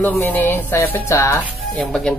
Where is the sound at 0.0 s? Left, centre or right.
Left.